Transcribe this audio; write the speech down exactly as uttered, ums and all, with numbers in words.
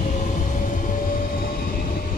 (no speech)